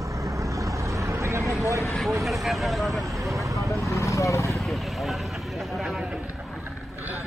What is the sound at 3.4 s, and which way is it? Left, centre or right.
Vehicle, right.